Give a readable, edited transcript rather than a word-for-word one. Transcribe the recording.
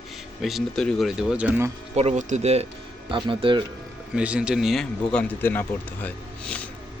মেশিনটা তৈরি করে দেবো, যেন পরবর্তীতে আপনাদের মেশিনটা নিয়ে ভোগান্তিতে না পড়তে হয়।